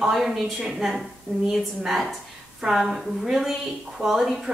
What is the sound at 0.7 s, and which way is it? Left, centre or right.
A woman's voice, centre.